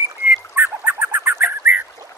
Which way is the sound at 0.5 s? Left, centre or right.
Right.